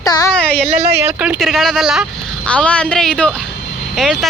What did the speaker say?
ಎಲ್ಲೆಲ್ಲೋ ಹೇಳ್ಕೊಂಡು ತಿರ್ಗಾಡೋದಲ್ಲ, ಅವ ಅಂದರೆ ಇದು ಹೇಳ್ತಾರೆ.